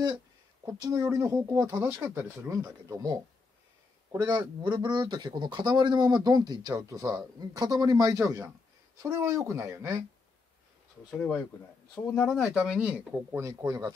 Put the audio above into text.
で、こっちの寄りの方向は正しかったりするんだけども、これがブルブルっときて、この塊のままドンっていっちゃうとさ、塊巻いちゃうじゃん。それは良くないよね。それは良くない。そうならないために、ここにこういうのが